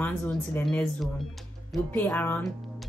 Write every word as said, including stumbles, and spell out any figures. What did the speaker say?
One zone to the next zone, you pay around.